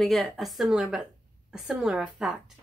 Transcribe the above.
To get a similar effect.